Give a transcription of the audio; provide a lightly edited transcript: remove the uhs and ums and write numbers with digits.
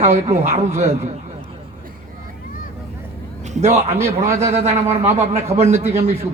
એટલું સારું છે હજુ. જો અમે ભણવા જતા હતા, અમારા મા બાપને ખબર નથી કે અમે શું.